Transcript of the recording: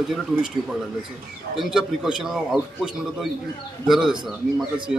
Tourist येवपाक लागले. So तेंच्या प्रिकॉशनाक आउटपोस्ट म्हणटा तो गरज आसा आनी म्हाका CM.